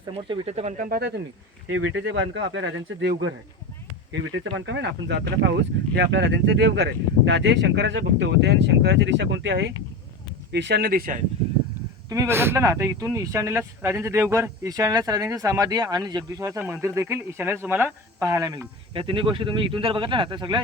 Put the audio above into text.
समोरच्या विटेचं बांधकाम पाहताय तुम्ही, हे विटेचे बांधकाम आपल्या राजांचे देवघर आहे. हे विटेचं बांधकाम आहे ना, आपण जाताना पाहूच, हे आपल्या राजांचे देवघर आहे. राजे शंकराचे भक्त होते आणि शंकराची दिशा कोणती आहे? ईशान्य दिशा आहे. तुम्ही बघितलं ना, तर इथून ईशान्येलाच राजांचे देवघर, ईशान्येलाच राजांची समाधी आणि जगदीश्वराचं मंदिर देखील ईशान्येलाच तुम्हाला पाहायला मिळेल. या तिन्ही गोष्टी तुम्ही इथून जर बघितलं ना, तर सगळ्या.